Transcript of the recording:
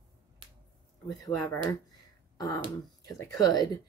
with whoever, because I could.